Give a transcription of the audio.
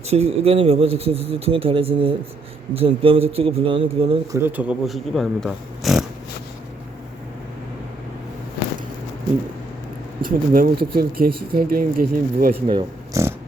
최근에 메모 독서를 통해 달라지는 메모 독서가 분류하는 그거는 글로 적어보시기 바랍니다. 메모 독서 게시 환경 게시 무엇인가요?